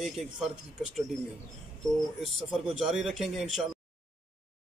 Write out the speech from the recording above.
एक एक फ़र्द की कस्टडी में हो। तो इस सफ़र को जारी रखेंगे इंशाअल्लाह।